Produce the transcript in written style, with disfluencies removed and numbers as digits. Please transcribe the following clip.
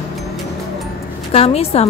Kami